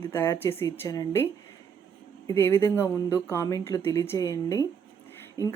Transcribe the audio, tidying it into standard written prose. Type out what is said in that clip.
తయారు చేసి ఇచ్చానండి. ఇది ఏ విధంగా ఉందో కామెంట్లో తెలియజేయండి. ఇంకా.